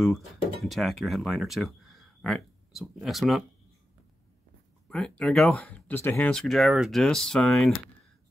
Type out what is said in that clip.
And tack your headliner to. All right, so next one up. All right, there we go. Just a hand screwdriver is just fine.